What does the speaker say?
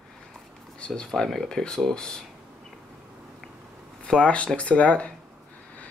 It says 5 megapixels. Flash next to that.